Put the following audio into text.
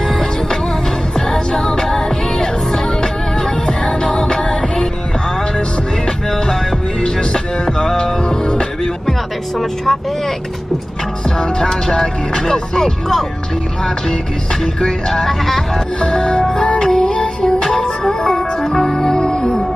But you don't want me to touch nobody else. Tell nobody. Honestly feel like we just in love. Baby. Oh my god, there's so much traffic. Sometimes I get messy. Go, go, go. You can be my biggest secret. Only if you get to me.